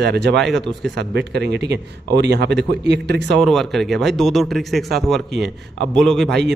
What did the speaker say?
जब आएगा तो उसके साथ वेट करेंगे, ठीक है। और यहाँ पे देखो एक ट्रिक्स और वर्क कर गया भाई, दो दो ट्रिक्स एक साथ वर्क किए हैं। अब बोलोगे भाई ये